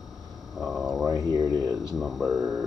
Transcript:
Right here it is, number